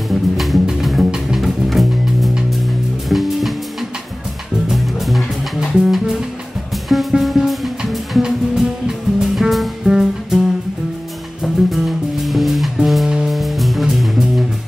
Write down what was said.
(no speech)